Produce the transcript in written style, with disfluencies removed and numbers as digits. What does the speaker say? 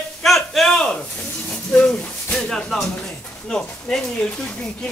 Cat de oro. Ui, nê jat lau nê. No, nê ni tu jung kin.